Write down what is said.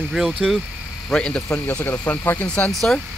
Grille too. Right in the front, you also got a front parking sensor.